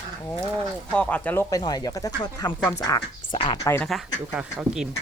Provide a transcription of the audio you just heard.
โอ้คอกอาจจะรกไปหน่อยเดี๋ยวก็จะทำความสะอาดสะอาดไปนะคะ ดูค่ะเขากิน